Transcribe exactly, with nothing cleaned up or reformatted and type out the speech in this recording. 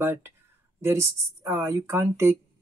But there is uh, you can't take.